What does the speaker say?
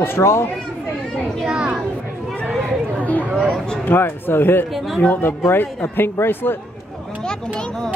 Straw? Yeah. All right, so hit. You want a pink bracelet? Yeah, pink.